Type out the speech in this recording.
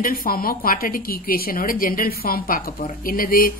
General form of quadratic ஈக்குவேஷனோட general form பார்க்க போறோம். என்னது?